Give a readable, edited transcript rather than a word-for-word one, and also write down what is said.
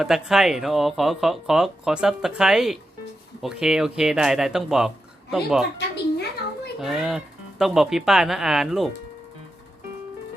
ตะไคร้เนาะอ๋อขอซับตะไคร้ โอเคโอเคได้ได้ต้องบอก กดกระดิ่งให้เราด้วย เออต้องบอกพี่ป้านะอ่านลูก